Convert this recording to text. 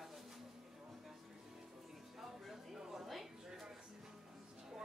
You know, a master's in education. Oh, really? Oh, really?